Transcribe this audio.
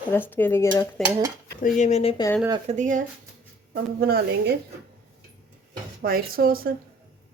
Rest के लिए रखते हैं। तो ये मैंने पैन रख दिया है, अब बना लेंगे वाइट सॉस।